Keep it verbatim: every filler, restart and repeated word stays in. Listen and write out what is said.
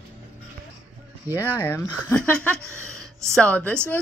Yeah, I am. So this was.